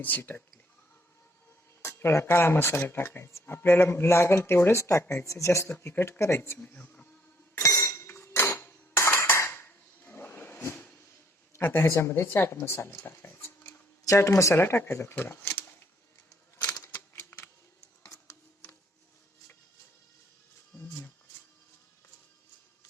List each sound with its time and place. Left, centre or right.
0.0 s speech: left
1.8 s speech: left
6.6 s speech: centre
7.6 s dishes: left
11.5 s speech: left
17.2 s a sound: left
18.1 s printer: left
20.7 s a sound: left